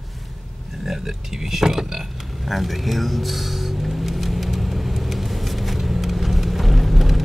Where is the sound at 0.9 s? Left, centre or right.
Centre.